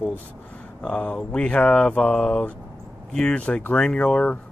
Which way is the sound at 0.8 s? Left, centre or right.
Left.